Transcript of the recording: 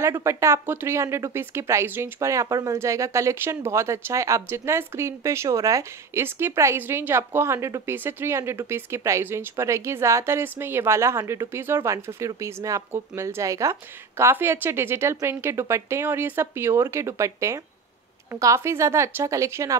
दुपट्टा आपको 300 रुपीज़ की price range पर यहाँ पर मिल जाएगा। कलेक्शन बहुत अच्छा है। आप जितना स्क्रीन पे शो हो रहा है इसकी प्राइस रेंज आपको 100 रुपीज़ से 300 रुपीज़ की प्राइस रेंज पर रहेगी। ज़्यादातर इसमें ये वाला 100 रुपीज़ और 150 रुपीज़ में आपको मिल जाएगा। काफ़ी अच्छे डिजिटल प्रिंट के दुपट्टे हैं और ये सब प्योर के दुपट्टे हैं। काफ़ी ज़्यादा अच्छा कलेक्शन।